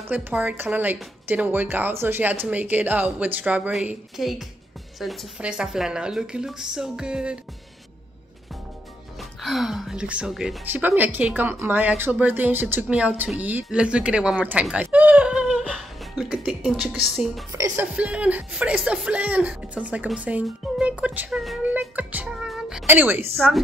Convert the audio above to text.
Chocolate part kind of like didn't work out, so she had to make it with strawberry cake. So it's a fresa flan now. Look, it looks so good. It looks so good. She bought me a cake on my actual birthday and she took me out to eat. Let's look at it one more time, guys. Look at the intricacy. Fresa flan, fresa flan. It sounds like I'm saying Neko-chan, Neko-chan. Anyways, so I'm